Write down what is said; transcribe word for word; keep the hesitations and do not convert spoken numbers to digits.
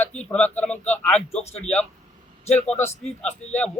प्रभाग क्रमांक आठ जोग stadium, gel quarter स्थित असलेल्या.